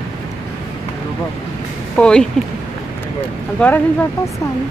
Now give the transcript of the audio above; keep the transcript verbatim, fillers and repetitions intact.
Foi. Agora a gente vai passar, né?